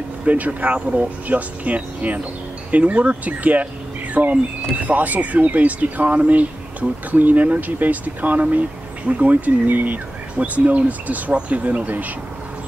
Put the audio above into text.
Venture capital just can't handle. In order to get from a fossil fuel-based economy to a clean energy-based economy, we're going to need what's known as disruptive innovation.